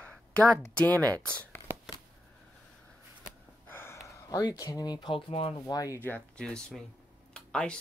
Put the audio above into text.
God damn it. Are you kidding me, Pokemon? Why do you have to do this to me? I